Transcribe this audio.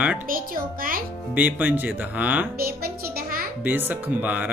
8. बे चौक 8. बे पंचे 10. बे पंचे 10. बे सख 12.